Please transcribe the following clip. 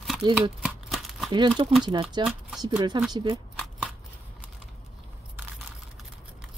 얘도 1년 조금 지났죠? 11월 30일.